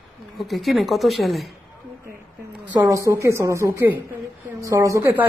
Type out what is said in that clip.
Ok, kí ni nǹkan tó ṣẹlẹ̀? Sọ̀rọ̀ sókè, sọ̀rọ̀ sókè, sọ̀rọ̀ sókè.